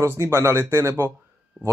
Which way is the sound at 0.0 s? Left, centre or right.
Right.